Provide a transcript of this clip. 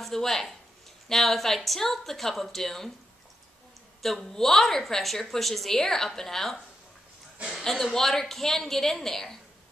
Of the way. Now if I tilt the cup of doom, the water pressure pushes the air up and out, and the water can get in there.